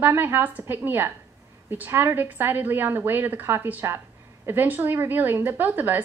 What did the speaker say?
By my house to pick me up. We chattered excitedly on the way to the coffee shop, eventually revealing that both of us